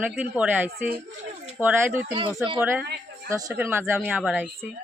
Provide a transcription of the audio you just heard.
অনেকদিন পরে আইছি, প্রায় 2-3 বছর পরে দর্শকের মাঝে আমি আবার আইছি।